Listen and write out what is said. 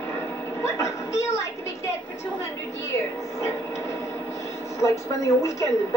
What's it feel like to be dead for 200 years? It's like spending a weekend in